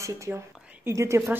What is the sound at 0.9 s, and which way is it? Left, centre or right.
Speech, right.